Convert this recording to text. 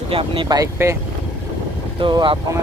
अपनी बाइक पे, तो आपको मैं।